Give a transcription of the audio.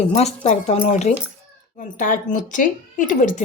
ಮಸ್ತ್ ಆಗ್ತಾವೆ ನೋಡಿರಿ. ಒಂದು ತಾಟು ಮುಚ್ಚಿ ಇಟ್ಬಿಡ್ತೀನಿ.